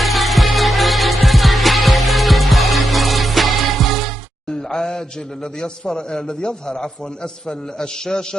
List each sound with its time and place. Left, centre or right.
0.0 s music: centre
4.5 s a sound: centre
5.6 s a man's voice: centre